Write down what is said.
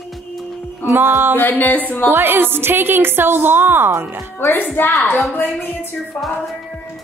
Mom, goodness, Mom. What is taking so long? Where's Dad? Don't blame me, it's your father.